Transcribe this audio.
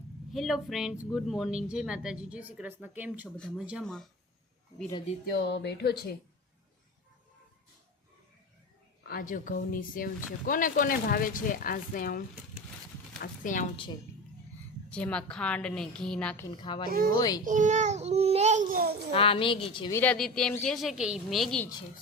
Hello friends, good morning, જય માતાજી, જય શ્રી કૃષ્ણ. કેમ છો બધા? મજામાં? વીરાદિત્ય બેઠો છે. આજે ઘઉંની સેવ છે. કોને કોને ભાવે છે આ સેવ? આ સેવ છે જેમાં ખાંડ ને ઘી નાખીને ખાવાની હોય. હા, મેગી છે. વીરાદિત્ય એમ કહે છે કે એ મેગી છે.